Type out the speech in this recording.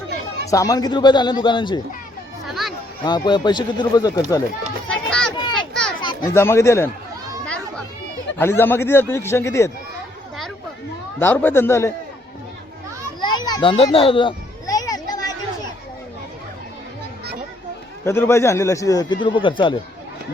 सामान किती रुपये आले दुकानांची? सामान. हा, पैसे किती रुपयाचा खर्च आले? 70, 70. आणि जमा किती आले? 10 रुपये. खाली जमा किती आहेत? तुझी खिशान किती आहेत? 10 रुपये. 10 रुपये धंदा आले. धंदाच नाही आला तुझा. किती रुपयाचे आणले लक्ष? किती रुपये खर्च आले?